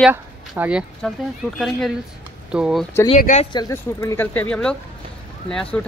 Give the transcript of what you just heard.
आगे चलते हैं, शूट करेंगे रील्स। तो चलिए गाइस चलते शूट में निकलते हैं अभी हम लोग, नया शूट।